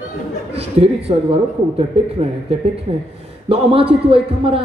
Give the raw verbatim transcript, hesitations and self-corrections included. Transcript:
štyridsaťdva rokov, to je pekné, to je pekné. No a máte tu aj kamarátov.